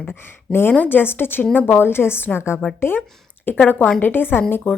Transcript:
నేను జస్ట్ చిన్న బౌల్ చేస్తున్నా కాబట్టి ఇక్కడ క్వాంటిటీస్ అన్నీ కూడా.